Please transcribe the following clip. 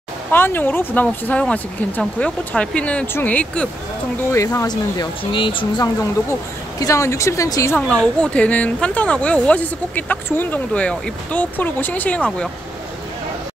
화환용으로 부담없이 사용하시기 괜찮고요. 꽃 잘 피는 중 A급 정도 예상하시면 돼요. 중이 중상 정도고 기장은 60cm 이상 나오고 대는 탄탄하고요. 오아시스 꽂기 딱 좋은 정도예요. 잎도 푸르고 싱싱하고요.